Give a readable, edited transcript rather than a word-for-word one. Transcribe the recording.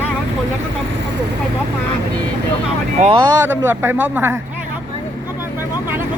เขาชนแล้วก็ตำรวจก็ไปม็อบมา พอดี มาพอดี อ๋อตำรวจไปม็อบมา ใช่ครับก็ไปม็อบมาแล้วเขา